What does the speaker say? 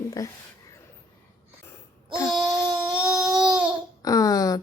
어.